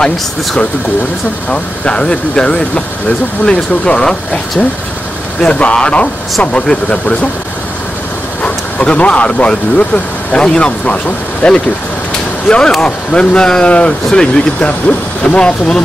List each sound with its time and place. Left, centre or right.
1.5 s speech: centre
8.4 s speech: centre